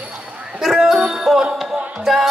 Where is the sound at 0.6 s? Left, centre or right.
Centre.